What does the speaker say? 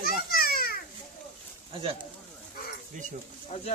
আচ্ছা।